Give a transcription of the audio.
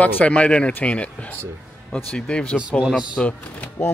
Bucks, I might entertain it. Let's see. Let's see. Dave's pulling up the.